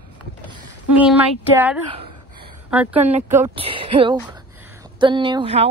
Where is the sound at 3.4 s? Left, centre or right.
Centre.